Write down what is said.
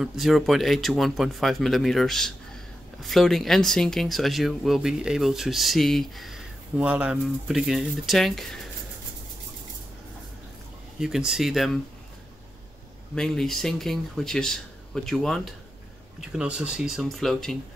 0.8 to 1.5 millimeters floating and sinking. So as you will be able to see while I'm putting it in the tank, you can see them mainly sinking, which is what you want, but you can also see some floating.